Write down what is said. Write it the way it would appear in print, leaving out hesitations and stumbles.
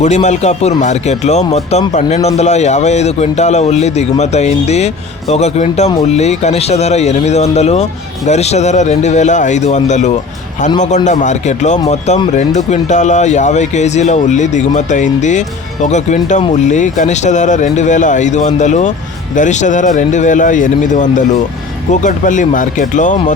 గుడిమల్కాపూర్ మార్కెట్లో మొత్తం 1255 క్వింటాల ఉల్లి దిగుమతయింది. ఒక క్వింటం ఉల్లి కనిష్ట ధర 800, గరిష్ట ధర 2500. హన్మకొండ మార్కెట్లో మొత్తం 2 క్వింటాల 50 కేజీల ఉల్లి దిగుమతయింది. ఒక క్వింటం ఉల్లి కనిష్ట ధర 2500, గరిష్ట ధర 2800. కూకట్పల్లి మార్కెట్లో.